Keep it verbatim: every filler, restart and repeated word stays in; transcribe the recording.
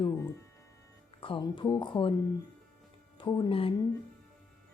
ดูด ของผู้คน ผู้นั้น